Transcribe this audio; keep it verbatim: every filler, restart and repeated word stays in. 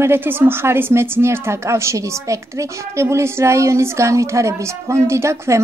იმერეთის მხარის მეცნიერთა კავშირი „სპექტრი", ტყიბულის რაიონის განვითარების ფონდი და ქვემო.